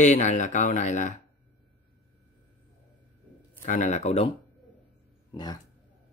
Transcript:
Này là câu này là câu đúng. Dạ.